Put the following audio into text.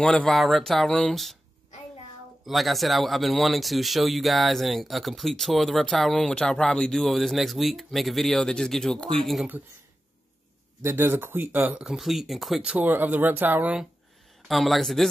One of our reptile rooms. I know. Like I said, I've been wanting to show you guys a complete tour of the reptile room, which I'll probably do over this next week. Make a video that just gives you a quick and complete, that does a complete and quick tour of the reptile room. But like I said, this